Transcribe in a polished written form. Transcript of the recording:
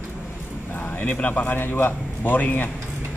Nah, ini penampakannya juga boringnya.